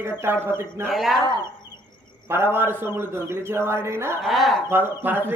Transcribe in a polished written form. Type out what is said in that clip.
కట్టాడు ప్రతిజ్ఞ. ఎలా? పరవారి సొమ్ములు దొంగిలించిన వాడినైనా, పరస్త్రీ.